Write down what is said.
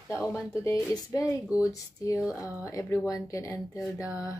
The Oman today is very good still. Everyone can enter the